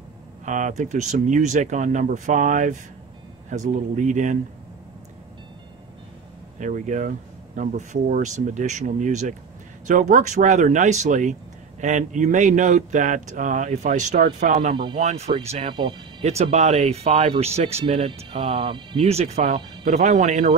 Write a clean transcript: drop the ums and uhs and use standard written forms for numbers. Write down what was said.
I think there's some music on number 5, has a little lead in. There we go. Number 4, some additional music. So it works rather nicely, and you may note that if I start file number 1, for example, it's about a 5 or 6 minute music file, but if I want to interrupt